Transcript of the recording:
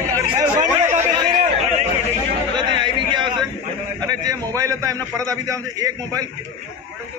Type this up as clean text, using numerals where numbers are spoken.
બધા ત્યાં આવી ગયા હશે અને જે મોબાઈલ હતા એમને પરત આપી દેવાનું છે. એક મોબાઈલ.